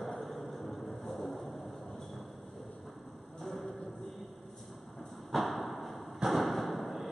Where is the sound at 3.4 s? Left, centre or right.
Centre.